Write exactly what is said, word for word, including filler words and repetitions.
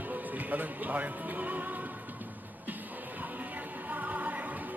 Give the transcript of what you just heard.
Sí, dale, está bien.